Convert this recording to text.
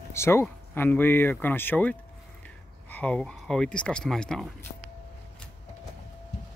So, and we are gonna show it how it is customized now.